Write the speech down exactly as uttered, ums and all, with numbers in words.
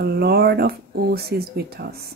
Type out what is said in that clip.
The Lord of hosts is with us.